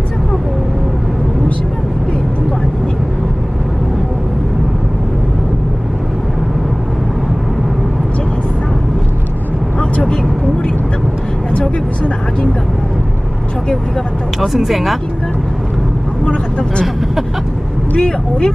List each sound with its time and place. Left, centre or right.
14.4 s speech: centre
16.3 s vehicle: left
17.9 s vehicle: left